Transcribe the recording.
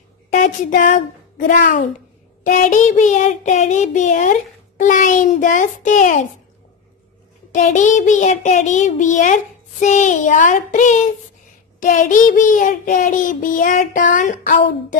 Touch the ground. Teddy bear, teddy bear, climb the stairs. Teddy bear, teddy bear, say your prayers. Teddy bear, teddy bear, turn out the